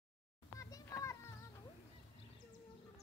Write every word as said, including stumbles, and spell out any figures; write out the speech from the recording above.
Tá demorando.